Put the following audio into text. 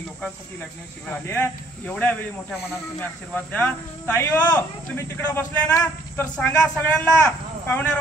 लोकांसाठी लढण्याची वेळ आली आहे. एवढ्या वेळी मोठ्या मनात तुम्ही आशीर्वाद द्या. ताई हो, तुम्ही तिकडे बसले ना तर सांगा सगळ्यांना पाहुण्या.